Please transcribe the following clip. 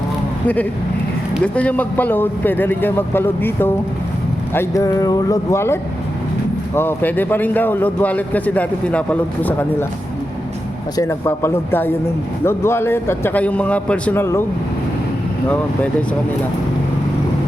Gusto niyo magpa-load, pwede rin kayo magpa-load dito. Either load wallet. Oh, pwede pa rin daw load wallet kasi dati pinapaload ko sa kanila. Kasi nagpapaload tayo nun. Load wallet at saka yung mga personal load. No, pwede sa kanila.